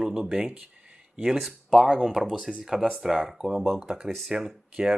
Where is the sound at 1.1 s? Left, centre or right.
Centre.